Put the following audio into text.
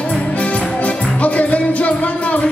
Okay, ladies and gentlemen, right now.